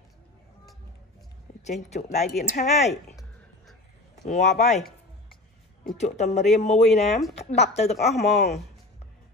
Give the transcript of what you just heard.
ចេញជក់ដៃទៀតហើយងាប់ហើយជក់តែម្រាមមួយណាក្តាប់ទៅទាំងអស់ហ្មង។